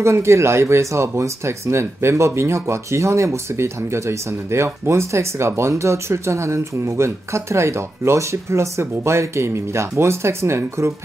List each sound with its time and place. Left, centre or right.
0.0 s speech: right